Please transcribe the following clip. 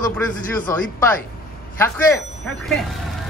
ドプレスジュースを1杯100円。 100円。